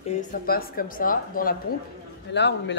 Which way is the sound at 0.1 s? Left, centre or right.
Left.